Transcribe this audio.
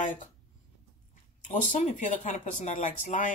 Like, or some if you're the kind of person that likes lime.